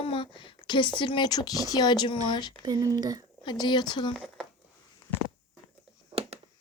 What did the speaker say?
Ama kestirmeye çok ihtiyacım var. Benim de. Hadi yatalım.